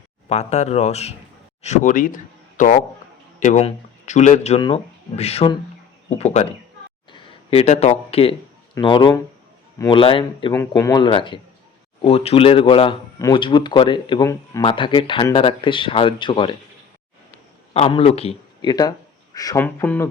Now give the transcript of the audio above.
পাতার রস শরীর, ত্বক এবং চুলের জন্য ভীষণ উপকারী। এটা ত্বককে নরম, মোলায়েম এবং কোমল রাখে ও চুলের গোড়া মজবুত করে এবং মাথাকে ঠান্ডা রাখতে সাহায্য করে। আমলকি, এটা সম্পূর্ণ।